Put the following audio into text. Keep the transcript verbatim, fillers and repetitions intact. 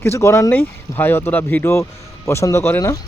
কিছু করার নেই ভাই, অতটা ভিডিও পছন্দ করে না।